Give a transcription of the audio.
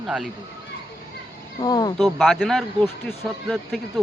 আলী ভক্ত। তো বাজনার গোষ্ঠীর সর্দার থেকে তো।